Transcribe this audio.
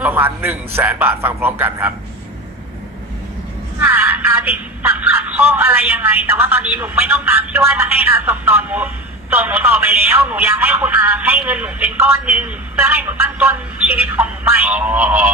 ประมาณ 100,000 บาทฟังพร้อมกันครับ อาติดขัดข้องอะไรยังไง แต่ว่าตอนนี้หนูไม่ต้องการที่ว่าจะให้อาส่งต่อหนูส่งหนูต่อไปแล้ว หนูอยากให้คุณอาให้เงินหนูเป็นก้อนหนึ่งเพื่อให้หนูตั้งต้นชีวิตของหนูใหม่ อ๋อ